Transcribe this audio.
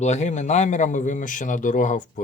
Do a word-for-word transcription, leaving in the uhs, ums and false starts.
Благими намірами вимощена дорога в.